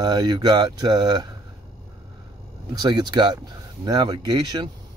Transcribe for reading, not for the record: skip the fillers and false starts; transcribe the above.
You've got, looks like it's got navigation.